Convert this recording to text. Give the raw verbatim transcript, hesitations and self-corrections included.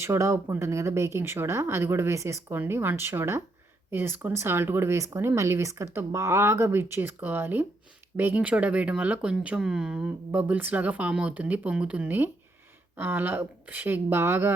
Soda ఉప్పు ఉంటుంది కదా, బేకింగ్ సోడా, అది కూడా వేసేసుకోండి. వంట సోడా వేసేసుకొని సాల్ట్ కూడా వేసుకొని మళ్ళీ విస్కర్తో బాగా బీట్ చేసుకోవాలి. బేకింగ్ సోడా వేయడం వల్ల కొంచెం బబుల్స్ లాగా ఫామ్ అవుతుంది, పొంగుతుంది. అలా షేక్ బాగా.